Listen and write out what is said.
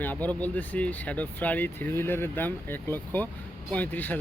আমি আবারও বলতেছি, shadow Ferrari three হুইলারের দাম 1,35,000।